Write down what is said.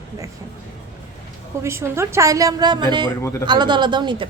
দেখেন খুবই সুন্দর, চাইলে আমরা মানে ভরির মধ্যে এটা হয়ে যাবে। আলাদা আলাদাও নিতে।